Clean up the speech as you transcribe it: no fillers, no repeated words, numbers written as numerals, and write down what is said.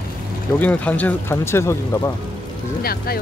여기는 단체석인가 봐. 그지? 근데 아까.